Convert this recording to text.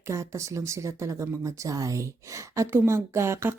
Gatas lang sila talaga, mga jay. At kung magkaka